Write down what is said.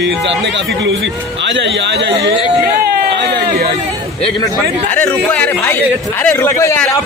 आपने काफी क्लोजली, आ जाइए, आ जाइए, आ जाइए, एक मिनट। अरे रुको यार भाई, अरे रुको यार।